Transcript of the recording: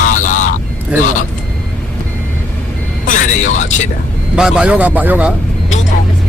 က သူက ကုနိုင်တဲ့ရောဂါဖြစ်တယ်။ ဘာရောဂါ ဘာရောဂါ။